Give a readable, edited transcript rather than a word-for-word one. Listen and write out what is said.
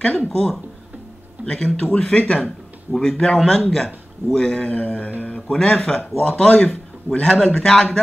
اتكلم كورة، لكن تقول فتن وبتبيعوا مانجا وكنافه وقطايف والهبل بتاعك ده.